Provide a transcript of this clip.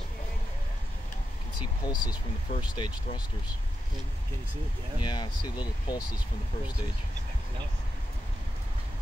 You can see pulses from the first stage thrusters. Can you see it? Yeah. Yeah, I see little pulses from the first stage. Yep.